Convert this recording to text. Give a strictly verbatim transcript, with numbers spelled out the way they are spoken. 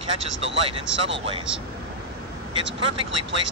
Catches the light in subtle ways. It's perfectly placed.